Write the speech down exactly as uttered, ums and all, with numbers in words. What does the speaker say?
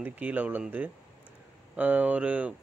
வந்து கீழே விழுந்து ஒரு.